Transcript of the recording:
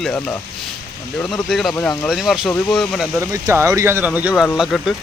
കണ്ടോ, വണ്ടി ഇവിടെ നിർത്തിക്കണം. അപ്പോൾ ഞങ്ങളിനി വർക്ക്ഷോപ്പിൽ പോയി എന്തായാലും ഈ ചായ കുടിക്കാൻ ചേട്ടാ. നോക്കിയാൽ വെള്ളക്കെട്ട്.